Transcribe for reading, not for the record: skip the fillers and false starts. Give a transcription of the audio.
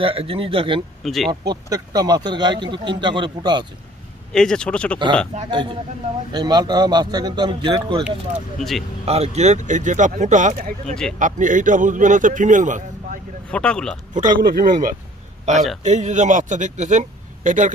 জিনিস দেখেন, আমার প্রত্যেকটা মাছের গায়ে কিন্তু তিনটা করে ফুটা আছে। এই যে ছোট ছোট ফোঁটা, এই মালটা মাছটা কিন্তু আমি গ্রেড করে দিচ্ছি। জি। আর গ্রেড এই যেটা ফোঁটা, আপনি এইটা বুঝবেন হচ্ছে ফিমেল মাছ। ফোঁটাগুলো ফিমেল মাছ। আর এই যে মাছটা দেখতেছেন, এটার।